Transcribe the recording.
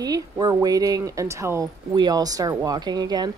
We're waiting until we all start walking again.